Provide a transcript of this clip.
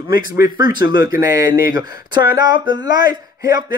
Mixed with Future looking ass nigga. Turn off the lights, Hefty.